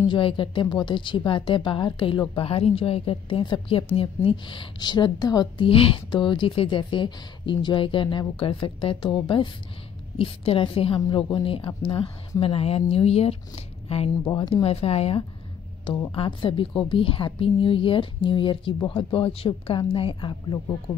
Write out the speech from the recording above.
Enjoy करते हैं, बहुत अच्छी बात है। बाहर कई लोग बाहर इंजॉय करते हैं, सबकी अपनी अपनी श्रद्धा होती है, तो जिसे जैसे इंजॉय करना है वो कर सकता है। तो बस इस तरह से हम लोगों ने अपना मनाया new year and बहुत ही मज़ा आया। तो आप सभी को भी happy new year, new year की बहुत बहुत शुभकामनाएं आप लोगों को।